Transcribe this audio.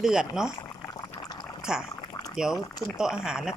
เดือดเนาะ ค่ะ เดี๋ยวขึ้นโต๊ะอาหารนะ